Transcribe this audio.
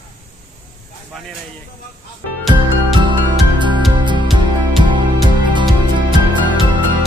बने रहिए।